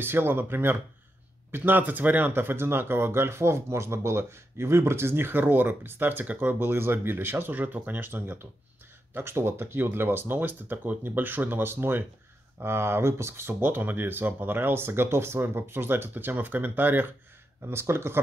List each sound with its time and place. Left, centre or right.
0.0 s speech: right